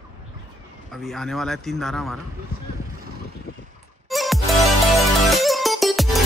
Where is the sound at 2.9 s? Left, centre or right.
Right.